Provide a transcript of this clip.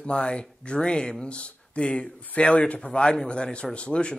My dreams, the failure to provide me with any sort of solution.